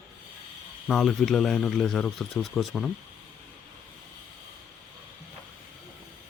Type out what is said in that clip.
4 ఫీట్ల లైన్ వదిలేశారు, ఒకసారి చూసుకోవచ్చు మనం.